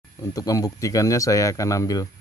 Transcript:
Untuk membuktikannya saya akan ambil.